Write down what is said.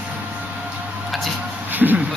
あっち。